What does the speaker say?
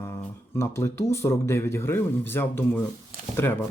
На плиту 49 гривень. Взяв, думаю, треба.